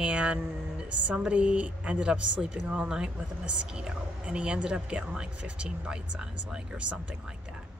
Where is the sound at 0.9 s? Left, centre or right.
Right.